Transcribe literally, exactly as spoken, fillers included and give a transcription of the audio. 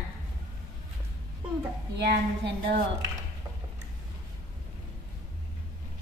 Sendok. Iya, ambil sendok.